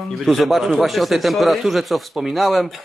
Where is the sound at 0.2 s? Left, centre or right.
Centre.